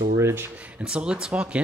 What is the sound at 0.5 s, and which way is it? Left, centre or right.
Speech, centre.